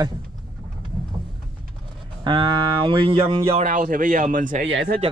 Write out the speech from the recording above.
Nguyên nhân do đâu thì bây giờ mình sẽ giải thích cho.